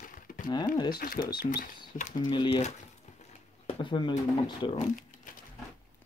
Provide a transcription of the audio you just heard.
Ah, this has got a familiar monster on.